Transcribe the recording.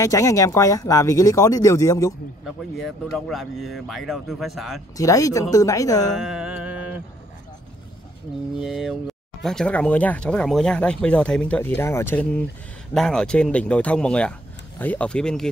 Tránh anh em quay á là vì cái lý có điều gì không chú? Đâu có gì, tôi đâu có làm gì bậy đâu, tôi phải sợ. Thì đấy, từ nãy giờ. Nhiều. Vâng, chào tất cả mọi người nha, chào tất cả mọi người nha. Đây, bây giờ thầy Minh Tuệ thì đang ở trên đỉnh đồi thông mọi người ạ. Đấy, ở phía bên kia.